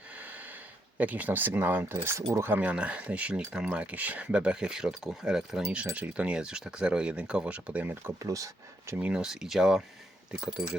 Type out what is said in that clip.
Jakimś tam sygnałem to jest uruchamiane. Ten silnik tam ma jakieś bebechy w środku elektroniczne, czyli to nie jest już tak zero-jedynkowo, że podajemy tylko plus czy minus i działa, tylko to już jest.